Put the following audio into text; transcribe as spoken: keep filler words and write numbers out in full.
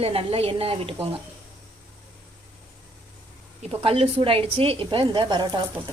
நல்லா எண்ணெய் விட்டுக்கோங்க. இப்போ கல் சூடாயிடுச்சு. இப்போ இந்த பரோட்டாவை போட்டு.